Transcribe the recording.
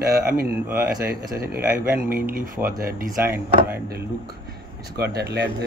I mean, as I said, I went mainly for the design, right? The look. It's got that leather.